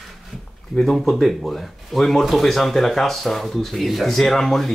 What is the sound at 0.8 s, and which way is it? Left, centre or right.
Speech, centre.